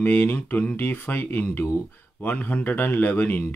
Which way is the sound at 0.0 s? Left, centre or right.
Left.